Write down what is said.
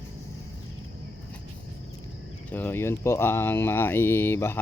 So yun po ang maibahagi.